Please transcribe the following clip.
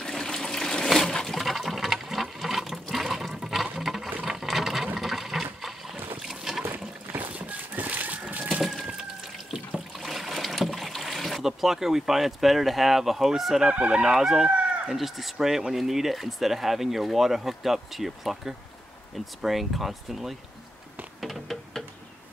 For the plucker, we find it's better to have a hose set up with a nozzle and just to spray it when you need it instead of having your water hooked up to your plucker and spraying constantly.